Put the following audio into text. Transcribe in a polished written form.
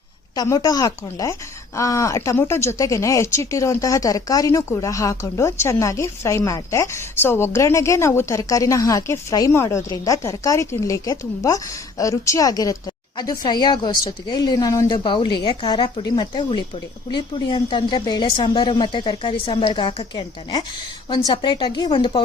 Tomato ಹಾಕ್ಕೊಂಡೆ. Tomato ಜೊತೆಗೇ ಹೆಚ್ಚಿಟ್ಟಿರುವಂತಹ ತರಕಾರಿನೂ ಕೂಡ ಹಾಕ್ಕೊಂಡು ಚೆನ್ನಾಗಿ ಫ್ರೈ ಮಾಡಿದೆ. ಸೊ ಒಗ್ಗರಣೆಗೆ ನಾವು ತರಕಾರಿನ ಹಾಕಿ ಫ್ರೈ ಮಾಡೋದ್ರಿಂದ ತರಕಾರಿ ತಿನ್ನಲಿಕ್ಕೆ ತುಂಬ ರುಚಿಯಾಗಿರುತ್ತೆ. ಅದು ಫ್ರೈ ಆಗೋಷ್ಟೊತ್ತಿಗೆ ಇಲ್ಲಿ ನಾನೊಂದು ಬೌಲಿಗೆ ಖಾರ ಪುಡಿ ಮತ್ತು ಹುಳಿ ಪುಡಿ. ಹುಳಿ ಪುಡಿ ಅಂತಂದರೆ ಬೇಳೆ ಸಾಂಬಾರು ಮತ್ತು ತರಕಾರಿ ಸಾಂಬಾರಿಗೆ ಹಾಕೋಕ್ಕೆ ಅಂತಲೇ ಒಂದು ಸಪ್ರೇಟಾಗಿ ಒಂದು.